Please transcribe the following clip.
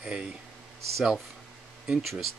a self-interest.